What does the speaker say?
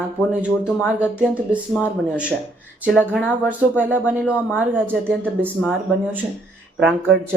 નાગપુરને જોડતો માર્ગ અત્યંત બિસ્માર બન્યો છે. છેલ્લા ઘણા વર્ષો પહેલા બનેલો આ માર્ગ આજે અત્યંત બિસ્માર બન્યો છે. પ્રાંકડ.